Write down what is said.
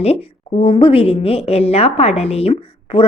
കൂമ്പ് വിരിഞ്ഞ് എല്ലാ പടലയും.